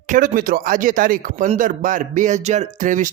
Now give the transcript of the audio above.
ખેડૂત મિત્રો, આજે તારીખ 15/12/2023.